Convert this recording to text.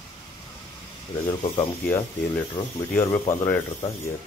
Pressure को कम किया 3 litre, meteor में 15 लीटर था ये।